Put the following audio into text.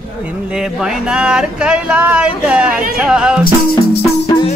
तिमीले बैना अर्कैलाई देख्छौ।